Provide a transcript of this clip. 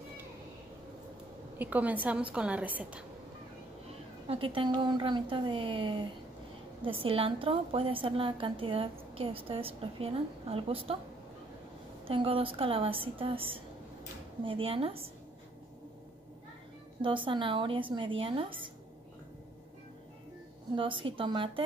Y comenzamos con la receta. Aquí tengo un ramito de cilantro, puede ser la cantidad que ustedes prefieran, al gusto. Tengo dos calabacitas medianas, dos zanahorias medianas, dos jitomates.